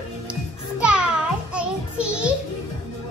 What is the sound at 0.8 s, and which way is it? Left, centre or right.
Music, centre.